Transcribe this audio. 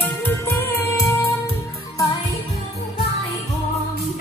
Tiên tay.